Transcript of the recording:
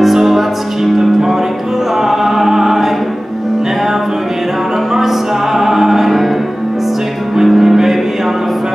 So let's keep the party polite. Never get out of my sight. Stick with me, baby, I'm the